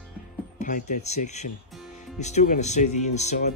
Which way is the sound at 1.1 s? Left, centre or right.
Left.